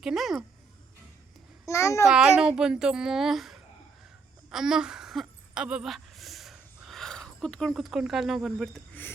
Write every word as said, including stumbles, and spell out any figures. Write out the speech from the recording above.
ಓಕೆನಾ? ಕಾಲು ನೋವು ಬಂತಮ್ಮು ಅಮ್ಮ. ಅಬ್ಬಬ್ಬ, ಕುತ್ಕೊಂಡು ಕುತ್ಕೊಂಡು ಕಾಲು ನೋವು ಬಂದ್ಬಿಡ್ತು.